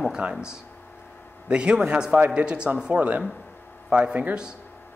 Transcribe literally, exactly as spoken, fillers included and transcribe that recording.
Kinds. The human has five digits on the forelimb, five fingers.